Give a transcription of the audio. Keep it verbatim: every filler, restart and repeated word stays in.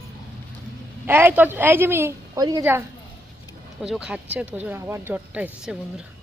এই তো, এই জিমি, ওইদিকে যা। তোজো খাচ্ছে, তোজোর আবার জ্বরটা এসছে বন্ধুরা।